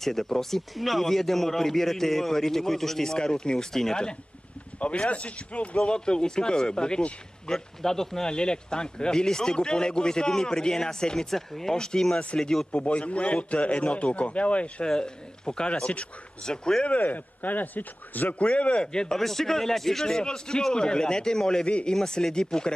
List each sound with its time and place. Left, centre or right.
0.0 s a man's voice: centre
4.7 s a man's voice: left
5.8 s a man's voice: left
7.4 s speech: centre
8.3 s a man's voice: left
12.7 s a man's voice: left
14.9 s a man's voice: left
16.4 s a man's voice: centre
16.8 s a man's voice: left
18.4 s a man's voice: left
18.9 s a man's voice: left
19.1 s speech: centre
21.6 s a man's voice: left
21.9 s speech: centre